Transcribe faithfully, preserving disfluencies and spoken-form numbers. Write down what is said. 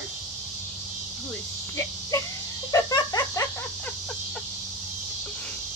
Holy shit.